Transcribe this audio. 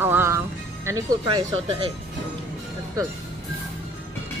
Wow. And food fry is salted egg. That's good.